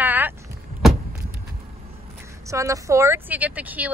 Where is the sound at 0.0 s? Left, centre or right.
Centre.